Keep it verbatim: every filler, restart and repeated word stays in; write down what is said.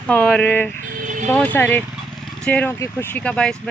और बहुत सारे चेहरों की खुशी का बायस।